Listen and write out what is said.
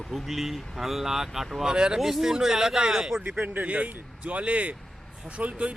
হুগলি, কালনা, কাটোয়া, মানে একটা বহু বিস্তীর্ণ এলাকা এর জায়গায় ওপর ডিপেন্ডেন্ট আর এই কি। জলে ফসল তৈরি।